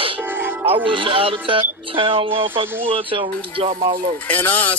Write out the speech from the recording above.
I wish the out of town motherfucker would tell me to drop my low. And I